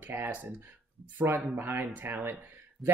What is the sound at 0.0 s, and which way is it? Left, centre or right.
Speech, right.